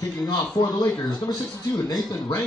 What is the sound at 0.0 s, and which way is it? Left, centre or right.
A man's voice, left.